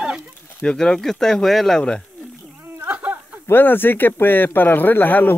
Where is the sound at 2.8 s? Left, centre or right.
Right.